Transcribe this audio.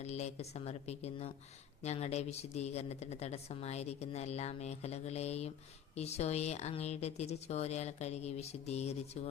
ലേക്ക് സമർപ്പിക്കുന്നു. ഞങ്ങളുടെ വിശുദ്ധീകരണത്തിന് തടസ്സമായിരിക്കുന്ന എല്ലാ മേഖലകളെയും ഈശോയെ അങ്ങയുടെ തിരുച്ചോരയാൽ കഴുകി വിശുദ്ധീകരിച്ചു.